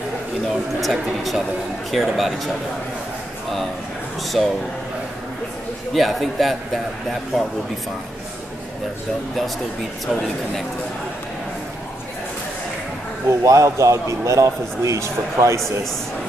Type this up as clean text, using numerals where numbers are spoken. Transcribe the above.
You know, and protected each other and cared about each other. So, yeah, I think that part will be fine. They'll still be totally connected. Will Wild Dog be let off his leash for Crisis?